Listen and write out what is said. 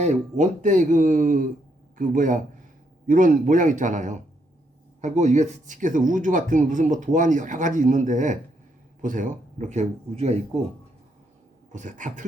원대 뭐야 이런 모양 있잖아요. 하고 이게 쉽게 해서 우주 같은 무슨 뭐 도안이 여러 가지 있는데 보세요. 이렇게 우주가 있고 보세요. 다.